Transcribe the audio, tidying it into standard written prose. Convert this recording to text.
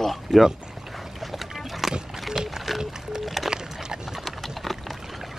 Yep.